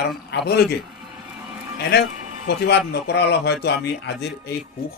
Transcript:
কাৰণ আপোনালোকে এনে প্ৰতিবাদ নকৰা হ'লে হয়তো আমি আজিৰ এই।